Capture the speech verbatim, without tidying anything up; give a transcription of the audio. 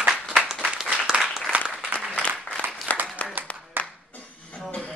I, I, I have no.